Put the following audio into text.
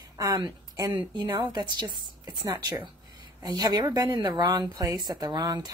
And you know, that's just, it's not true. Have you ever been in the wrong place at the wrong